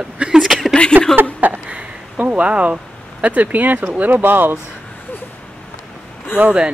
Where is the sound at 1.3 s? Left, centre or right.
Right.